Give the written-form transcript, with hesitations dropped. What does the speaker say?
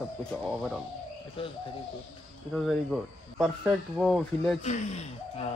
सब कुछ overall? It was very good. It was very good, perfect वो village.